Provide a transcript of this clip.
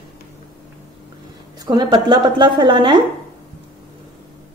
इसको हमें पतला पतला फैलाना है।